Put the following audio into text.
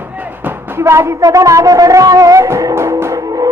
शिवाजी सदन आगे बढ़ रहा है।